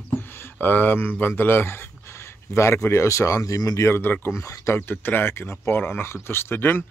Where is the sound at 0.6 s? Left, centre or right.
Left.